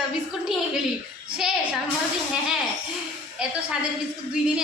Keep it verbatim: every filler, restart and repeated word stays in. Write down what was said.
Biscuit নিয়ে গেলি শেষ। আমি বলছি হ্যাঁ, এত স্বাদের বিস্কুট দুই দিনে।